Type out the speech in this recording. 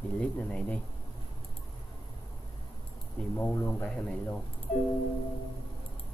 Delete này này đi, remove luôn cả thằng này luôn.